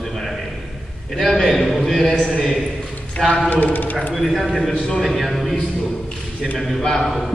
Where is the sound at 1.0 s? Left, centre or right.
Centre.